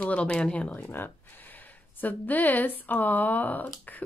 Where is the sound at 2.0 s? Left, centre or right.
Left.